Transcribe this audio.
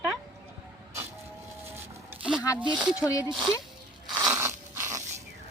আমি হাত দিয়ে একটু ছড়িয়ে দিচ্ছি।